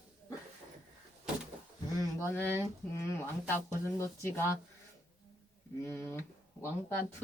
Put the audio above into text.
이거는 왕따 고슴도치가 왕따.